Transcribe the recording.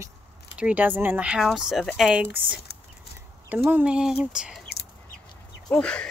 3 dozen in the house of eggs at the moment. Ooh.